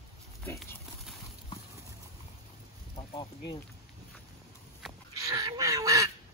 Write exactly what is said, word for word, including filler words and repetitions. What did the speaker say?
Pop off again.